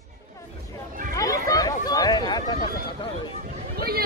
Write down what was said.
Allez, sors, sors.